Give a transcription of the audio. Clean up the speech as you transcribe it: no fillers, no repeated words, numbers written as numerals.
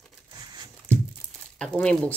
Ako may buksan.